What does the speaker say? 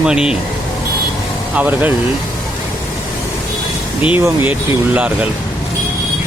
மணி அவர்கள் தீபம் ஏற்றி உள்ளார்கள்.